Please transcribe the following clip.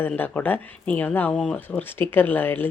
இருந்தால் கூட நீங்கள் வந்து அவங்க ஒரு ஸ்டிக்கரில் எழுதி.